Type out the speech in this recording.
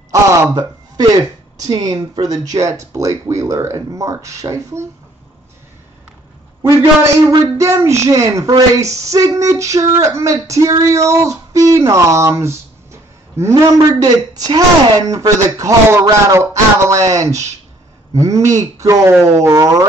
Of 15 for the Jets, Blake Wheeler and Mark Scheifele. We've got a redemption for a Signature Materials Phenoms, numbered to 10 for the Colorado Avalanche, Mikko.